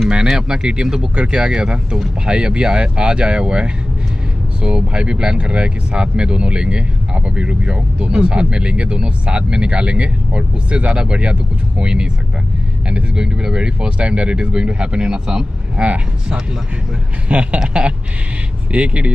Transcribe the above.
मैंने अपना KTM तो बुक करके आ गया था, तो भाई अभी आज आया हुआ है। सो भाई भी प्लान कर रहा है कि साथ में दोनों लेंगे। आप अभी रुक जाओ, दोनों साथ में लेंगे, दोनों साथ में निकालेंगे और उससे ज़्यादा बढ़िया तो कुछ हो ही नहीं सकता। And this is going to be the very first time that it is going to happen in Assam. हाँ। 7 लाख रुपए। एक ही।